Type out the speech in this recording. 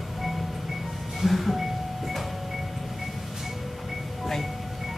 Ay.